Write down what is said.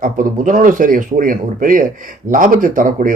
அப்போது புதனோடு சேரிய சூரியன் ஒரு பெரிய லாபத்தை தரக்கூடிய.